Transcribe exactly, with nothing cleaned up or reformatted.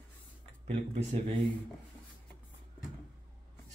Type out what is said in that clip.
Pelo que eu observei.